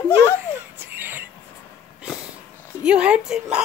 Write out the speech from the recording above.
You hurt it,